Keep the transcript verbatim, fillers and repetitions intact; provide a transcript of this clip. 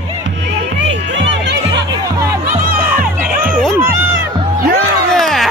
Go on. Yeah!